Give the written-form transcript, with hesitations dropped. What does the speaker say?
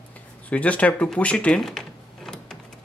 So you just have to push it in.